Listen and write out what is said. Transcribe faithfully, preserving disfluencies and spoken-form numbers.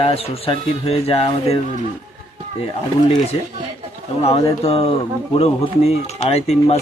Short circuit হয়ে যা আমাদের এ, আগুন লেগেছে এবং আমাদের তো পুরো ভূতনি আড়াই তিন মাস।